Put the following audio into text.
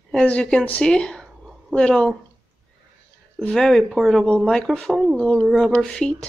As you can see, little very portable microphone, little rubber feet.